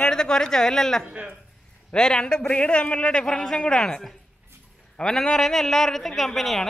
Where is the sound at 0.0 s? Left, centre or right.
Centre.